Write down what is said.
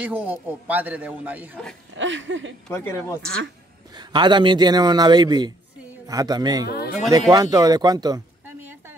Hijo o padre de una hija. ¿Cuál querés vos? Ah, también tiene una baby. Sí. Ah, también. ¿De cuánto? ¿De cuánto? La mía está